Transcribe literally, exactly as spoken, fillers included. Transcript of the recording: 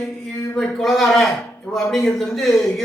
இவன் கொலகார இவன் அப்படிங்கிறது தெரிஞ்சு.